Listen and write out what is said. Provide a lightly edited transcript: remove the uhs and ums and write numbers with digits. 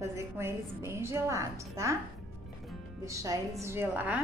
Fazer com eles bem gelado, tá? Deixar eles gelar.